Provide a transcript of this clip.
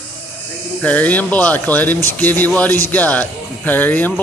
Parry and block. Let him give you what he's got. Parry and block.